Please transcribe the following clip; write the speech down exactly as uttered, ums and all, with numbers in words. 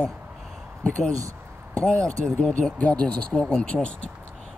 Because prior to the Guardians of Scotland Trust,